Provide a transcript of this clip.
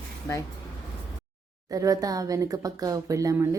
Bye. తర్వాత వెనుక పక్క వెళ్ళామండి.